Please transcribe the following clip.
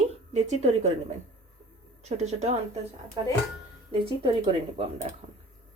লেচি তৈরি করে নেবেন। ছোট ছোট আন্দাজ আকারে লেচি তৈরি করে নেব আমরা এখন।